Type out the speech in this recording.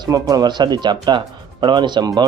પણ વરસાદી ઝાપટા પડવાની સંભાવના.